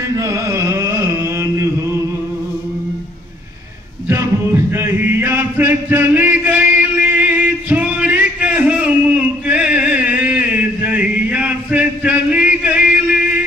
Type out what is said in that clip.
रान हो। जब जहिया से चली गईली छोड़ के हमके, जहिया से चली गईली।